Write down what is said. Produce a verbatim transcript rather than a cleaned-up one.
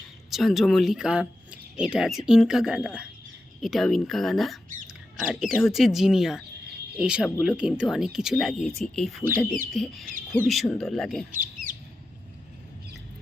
চন্দ্রমল্লিকা, এটা আছে ইনকা গাঁদা, এটাও ইনকা গাঁদা, আর এটা হচ্ছে জিনিয়া। এই সবগুলো কিন্তু অনেক কিছু লাগিয়েছি। এই ফুলটা দেখতে খুবই সুন্দর লাগে।